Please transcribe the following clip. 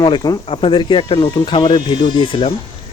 আলাইকুম। আপনাদেরকে একটা নতুন খামারের ভিডিও দিয়েছিলাম।